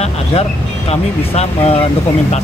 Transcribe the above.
Agar kami bisa mendokumentasikan.